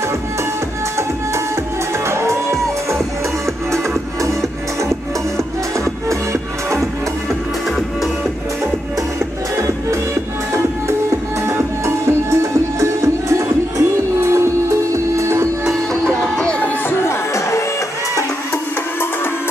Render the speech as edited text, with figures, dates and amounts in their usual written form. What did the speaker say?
Ki, ki, ki, ki, ki, ki, ki, ki.